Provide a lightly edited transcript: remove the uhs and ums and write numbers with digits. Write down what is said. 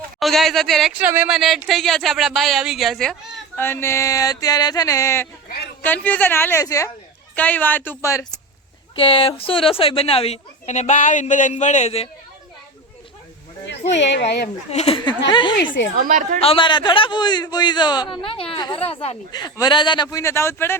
Guys, અત્યારે extra મહેમાન add થઈ ગયા છે. આપણા બાઈ આવી ગયા છે અને અત્યારે છે ને કન્ફ્યુઝન હાલે છે કઈ વાત ઉપર કે શું રસોઈ બનાવી, અને બા આવીને બધાને મળે છે. ફૂઈ આવ્યા એમ. ફૂઈ છે. અમારા થોડા ફૂઈ જો. નહીં, આ વરાજાની. વરાજાના ફૂઈને તો આવવું જ પડે.